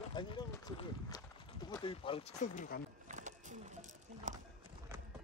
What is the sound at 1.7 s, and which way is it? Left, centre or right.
Speech, centre.